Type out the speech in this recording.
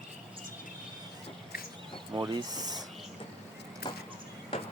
মরিচ।